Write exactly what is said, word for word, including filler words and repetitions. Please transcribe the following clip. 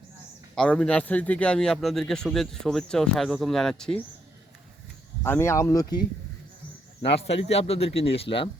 আরবি নার্সারি থেকে আমি আপনাদেরকে শুভেচ্ছা ও স্বাগতম জানাচ্ছি। আমি আমলকি নার্সারিতে আপনাদেরকে নিয়ে এসলাম।